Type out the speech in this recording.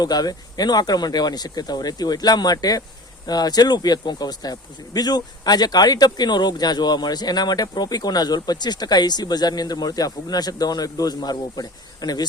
રોગ આવે એનું આક્રમણ રહેવાની શક્યતાઓ રહેતી હોય, એટલા માટે છેલ્લું પિયત પોંક અવસ્થાએ આપવું જોઈએ. બીજું, આ જે કાળી ટપકીનો રોગ જ્યાં જોવા મળે છે એના માટે પ્રોપિકોનાઝોલ 25% એસી બજારની અંદર મળતી આ ફૂગનાશક દવાનો એક ડોઝ મારવો પડે અને